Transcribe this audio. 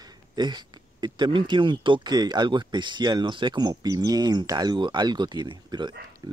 También tiene un toque algo especial, no sé, es como pimienta, algo tiene, pero.